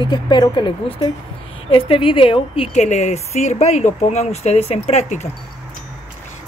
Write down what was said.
Así que espero que les guste este video y que les sirva y lo pongan ustedes en práctica.